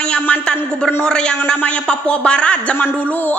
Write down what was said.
Mantan gubernur yang namanya Papua Barat zaman dulu.